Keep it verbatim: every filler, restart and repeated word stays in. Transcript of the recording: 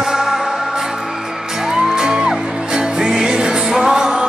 Being small.